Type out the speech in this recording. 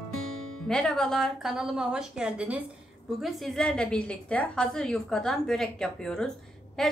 Merhabalar, kanalıma hoş geldiniz. Bugün sizlerle birlikte hazır yufkadan börek yapıyoruz. Her